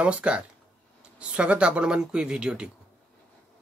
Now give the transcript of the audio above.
ନମସ୍କାର, ସ୍ୱାଗତ ଆପଣମାନଙ୍କୁ ଏ ଭିଡ଼ିଓଟିକୁ।